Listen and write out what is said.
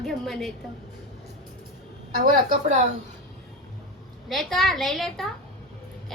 મને તો. આ ઓલા કપડા. લેતો આ, લઈ લેતો.